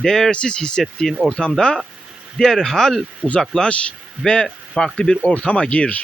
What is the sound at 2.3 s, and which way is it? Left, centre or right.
Speech, centre.